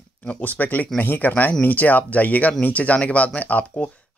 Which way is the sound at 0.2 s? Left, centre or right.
Left.